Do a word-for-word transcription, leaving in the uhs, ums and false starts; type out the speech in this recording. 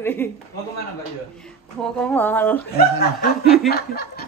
Mau kemana, Mbak Yo? Mau ke mall.